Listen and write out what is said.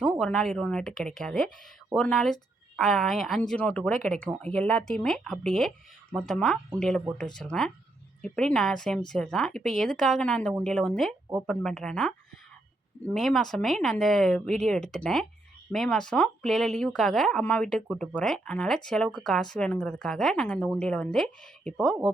ஒரு நாள் 20 நோட்டு கிடைக்காது. ஒரு நாள் 5 நோட்டு கூட கிடைக்கும். எல்லாத்தையுமே அப்படியே மொத்தமாக உண்டியலில் போட்டு வச்சுருவேன். இப்படி நான் சேமித்தது தான். இப்போ எதுக்காக நான் இந்த உண்டியலை வந்து ஓப்பன் பண்ணுறேன்னா, மே மாதமே நான் அந்த வீடியோ எடுத்துட்டேன். மே மாதம் பிள்ளைகளை லீவுக்காக அம்மா வீட்டுக்கு கூப்பிட்டு போகிறேன். அதனால் செலவுக்கு காசு வேணுங்கிறதுக்காக நாங்கள் அந்த உண்டியலை வந்து இப்போது.